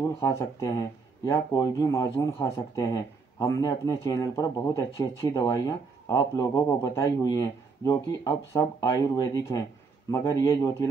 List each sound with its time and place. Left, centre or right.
0.0 s speech: centre